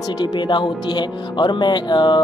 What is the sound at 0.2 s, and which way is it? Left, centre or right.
Speech, left.